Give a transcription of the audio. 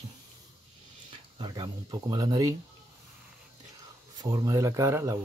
Alargamos un poco más la nariz. Forma de la cara, la